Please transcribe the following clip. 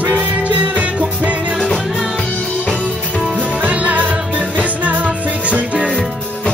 Stranger and companion. My life, it means nothing to you.